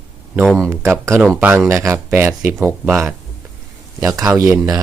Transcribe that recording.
นมกับขนมปังนะครับ 86 บาท แล้วข้าวเย็นนะ